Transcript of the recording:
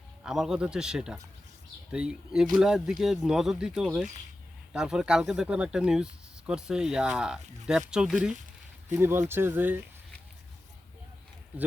আমার কথা হচ্ছে সেটা। তো এগুলার দিকে নজর দিতে হবে। তারপরে কালকে দেখলাম একটা নিউজ করছে দেব চৌধুরী, তিনি বলছে যে